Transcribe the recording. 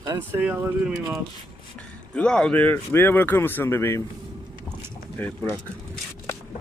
Enseyi alabilir miyim abi? Güzel bir yere bırakır mısın bebeğim? Evet, bırak.